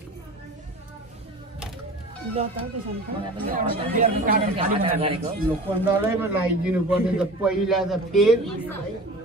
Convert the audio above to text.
कण्डलैमा लगाइदिनु पर्ने त पहिला त फेरि।